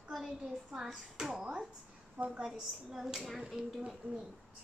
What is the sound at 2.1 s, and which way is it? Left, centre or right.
Speech, right.